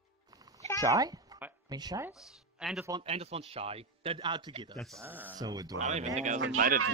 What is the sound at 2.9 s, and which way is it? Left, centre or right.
A man's voice, centre.